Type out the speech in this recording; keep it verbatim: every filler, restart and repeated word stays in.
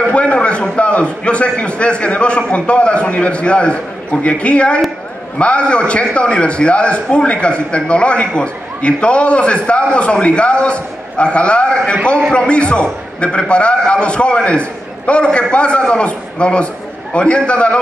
Buenos resultados. Yo sé que usted es generoso con todas las universidades, porque aquí hay más de ochenta universidades públicas y tecnológicos, y todos estamos obligados a jalar el compromiso de preparar a los jóvenes. Todo lo que pasa nos los, nos los orientan a la